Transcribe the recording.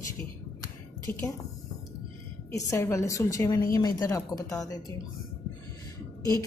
की, ठीक है। इस साइड वाले सुलझे हुए नहीं है, मैं इधर आपको बता देती हूँ। एक।